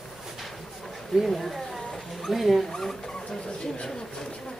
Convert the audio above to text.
没年，没年，进去了，进去了。